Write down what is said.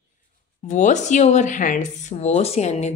Wash your hands. Wash यानी।